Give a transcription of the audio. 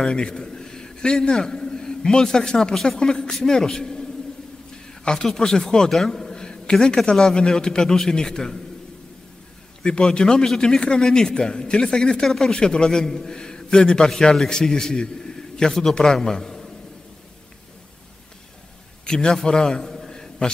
Η νύχτα. Λέει, να, μόλις άρχισα να προσεύχομαι, ξημέρωσε. Αυτός προσευχόταν και δεν καταλάβαινε ότι περνούσε η νύχτα. Λοιπόν, και νόμιζε ότι μίκρανε η νύχτα. Και λέει, θα γίνει Δευτέρα παρουσία τώρα. Δεν υπάρχει άλλη εξήγηση για αυτό το πράγμα. Και μια φορά μας